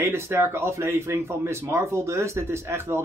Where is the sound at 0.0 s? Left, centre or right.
Right.